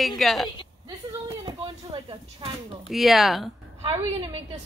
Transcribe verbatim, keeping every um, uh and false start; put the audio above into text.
This is only gonna go into like a triangle. Yeah. How are we gonna make this?